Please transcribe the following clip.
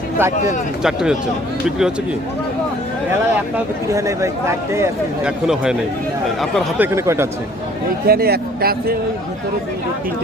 চারটে। চারটে হচ্ছে, বিক্রি হচ্ছে কি? মেলায় একটা বিক্রি হয় নাই ভাই, চারটেই আছে ভাই। এখনো হয় নাই। আপনার হাতে এখানে কয়টা আছে? এইখানে একটা আছে, ওই ভিতরে দুইটা তিনটে।